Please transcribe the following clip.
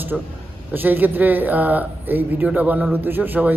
তো সেই ক্ষেত্রে এই ভিডিওটা বানানোর উদ্দেশ্য সবাই।